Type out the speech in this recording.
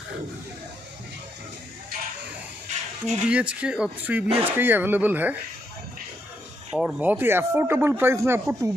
2 BHK और 3 BHK ही available है और बहुत ही अफोर्डेबल प्राइस में आपको 2।